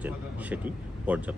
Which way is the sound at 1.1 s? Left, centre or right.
Centre.